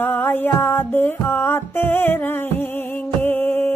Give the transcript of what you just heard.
याद आते रहेंगे।